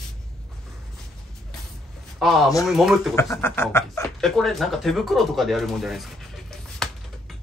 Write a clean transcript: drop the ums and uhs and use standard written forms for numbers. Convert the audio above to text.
ああ、揉むってことですね。あ、OK です。え、これなんか手袋とかでやるもんじゃないですか？